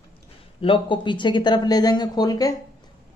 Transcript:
Lock को पीछे की तरफ ले जाएंगे खोल के।